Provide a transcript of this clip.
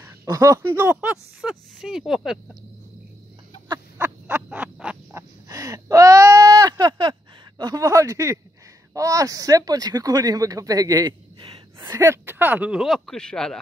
Oh, nossa senhora! Oh, Valdir! Ó a cepa de curimba que eu peguei. Você tá louco, xará?